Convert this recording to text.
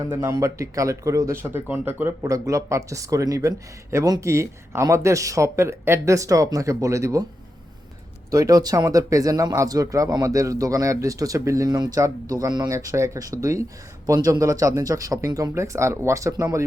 নাম্বারটি কালেক্ট করে ওদের সাথে কন্ট্যাক্ট করে প্রোডাক্টগুলো পারচেস করে নেবেন। এবং কি আমাদের শপের অ্যাড্রেসটাও আপনাকে বলে দিব। তো এটা হচ্ছে আমাদের পেজের নাম আজগর ক্রাফট। আমাদের দোকানের অ্যাড্রেসটা হচ্ছে বিল্ডিং নং 4, দোকান নং 101, 102, পঞ্চমতলা, চাঁদনি চক শপিং কমপ্লেক্স। আর হোয়াটসঅ্যাপ নাম্বার,